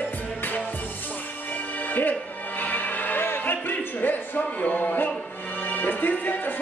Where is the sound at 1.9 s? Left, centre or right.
Left.